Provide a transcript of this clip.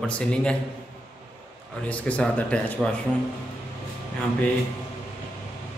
ऊपर सीलिंग है और इसके साथ अटैच वॉशरूम यहाँ पे।